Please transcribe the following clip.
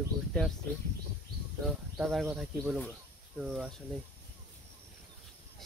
ঘুরতে আসছি। তো দাদার কথা কি বলবো, তো আসলে।